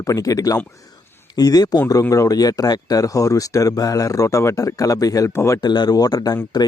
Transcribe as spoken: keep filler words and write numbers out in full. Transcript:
பண்ணி கேட்டுக்கலாம். இதே போன்ற உங்களுடைய tractor, harvester, baler, rotavator, கலப்பைகள், power tiller, water tank.